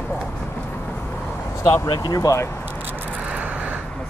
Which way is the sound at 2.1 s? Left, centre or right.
Left.